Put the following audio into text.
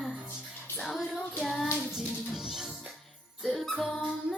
Cały rok jak dziś, tylko my.